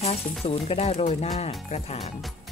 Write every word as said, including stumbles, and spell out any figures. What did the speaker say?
ห้าศูนย์ศูนย์ก็ได้โรยหน้ากระถาง